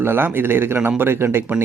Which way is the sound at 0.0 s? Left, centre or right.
Right.